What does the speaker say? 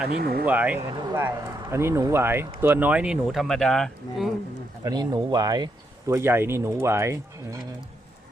อันนี้หนูหวาย เออลูกไหว อันนี้หนูหวาย ตัวน้อยนี่หนูธรรมดา อันนี้หนูหวาย ตัวใหญ่นี่หนูหวายเออ